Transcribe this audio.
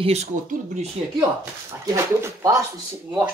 Riscou tudo bonitinho aqui, ó. Aqui vai ter outro passo, mostra.